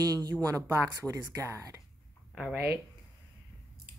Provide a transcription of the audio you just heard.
You want to box with is God. All right?